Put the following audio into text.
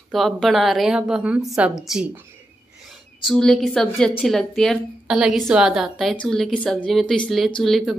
तो अब बना रहे हैं अब हम सब्जी। चूल्हे की सब्जी अच्छी लगती है, अलग ही स्वाद आता है चूल्हे की सब्जी में, तो इसलिए चूल्हे पे।